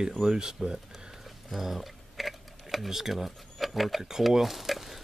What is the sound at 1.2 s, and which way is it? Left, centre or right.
Typing, centre.